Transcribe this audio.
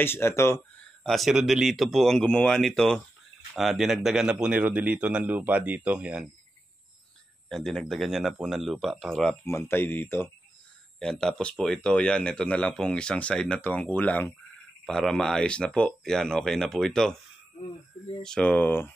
Guys, ito, si Rodelito po ang gumawa nito. Dinagdagan na po ni Rodelito ng lupa dito. Yan. Yan, dinagdagan niya na po ng lupa para pumantay dito. Yan, tapos po ito, yan, ito na lang pong isang side na to ang kulang para maayos na po. Yan, okay na po ito. So,